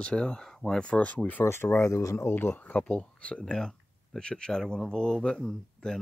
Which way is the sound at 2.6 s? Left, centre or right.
Left.